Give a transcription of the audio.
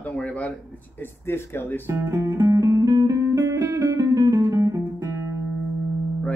Don't worry about it. It's this scale. This. Right.